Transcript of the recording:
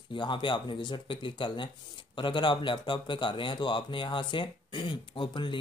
यहाँ पे आपने विजिट पे क्लिक करना है। और अगर आप लैपटॉप पे कर रहे हैं तो आपने यहाँ से ओपन।